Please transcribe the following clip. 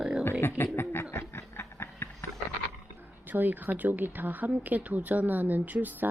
애기를. 저희 가족이 다 함께 도전하는 출산.